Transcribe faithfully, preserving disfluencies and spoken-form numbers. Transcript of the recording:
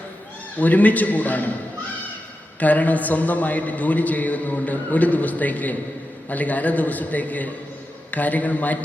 ഒരുമിച്ച് കൂടാനും, കാരണം സ്വന്തമായിട്ട് ജോലി ചെയ്യുന്നതുകൊണ്ട് ഒരു ദിവസത്തേക്ക് അല്ലെങ്കിൽ അര ദിവസത്തേക്ക് കാര്യങ്ങൾ മാറ്റി.